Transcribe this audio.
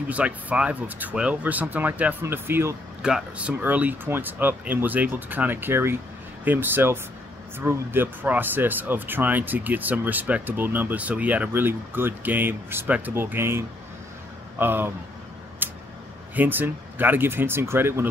He was like 5 of 12 or something like that from the field. Got some early points up and was able to kind of carry himself through the process of trying to get some respectable numbers. So he had a really good game, respectable game. Henson, got to give Henson credit when the